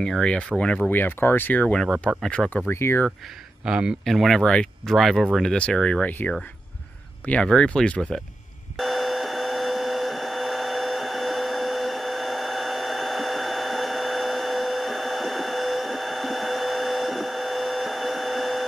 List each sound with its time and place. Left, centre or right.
0.0 s speech: centre
0.8 s speech: left
2.1 s speech: centre
2.7 s speech: left
3.6 s speech: centre
4.0 s speech: centre
4.4 s speech: centre
4.8 s speech: centre
5.6 s speech: centre
6.0 s speech: left
7.4 s speech: centre
8.7 s a sound: centre